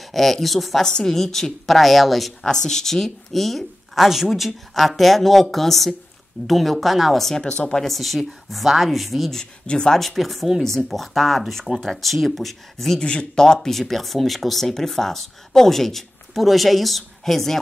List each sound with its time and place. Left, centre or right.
0.0 s speech: centre
7.4 s speech: centre
7.8 s speech: centre
9.4 s speech: centre
9.9 s speech: centre
13.0 s speech: left; by 17.6 s centre